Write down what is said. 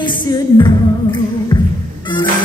Should know.